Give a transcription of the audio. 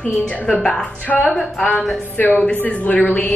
Cleaned the bathtub. So this is literally